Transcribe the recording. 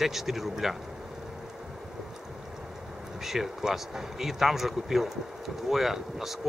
54 рубля. Вообще класс. И там же купил двое носков.